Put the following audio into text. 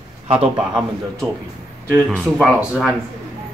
他都把他们的作品，就是书法老师和。